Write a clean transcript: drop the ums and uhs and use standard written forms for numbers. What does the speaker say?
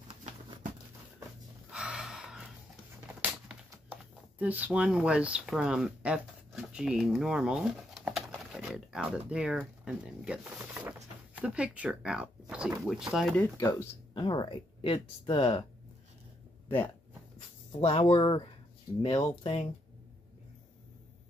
This one was from FG Normal. Get it out of there and then get the picture out. See which side it goes. All right, it's that flour mill thing.